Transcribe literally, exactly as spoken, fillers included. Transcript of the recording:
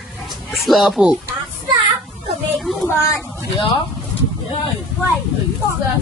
Slap out. Stop. Make me mad. Yeah. Yeah. Why? Fuck.